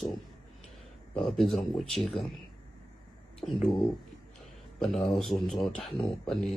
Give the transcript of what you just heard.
So pavapedza kungocheka, ndo pandakazonzwa kuti ano pane.